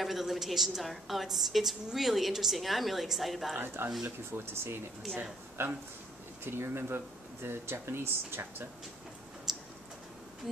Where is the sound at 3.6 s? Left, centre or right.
Right.